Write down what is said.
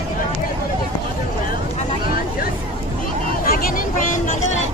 Not getting in, friend. Not doing it.